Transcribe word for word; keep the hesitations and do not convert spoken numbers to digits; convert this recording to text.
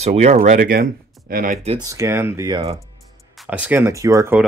So we are red again, and I did scan the, uh, I scanned the Q R code.